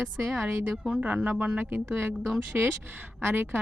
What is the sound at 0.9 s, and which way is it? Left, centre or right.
Speech, right.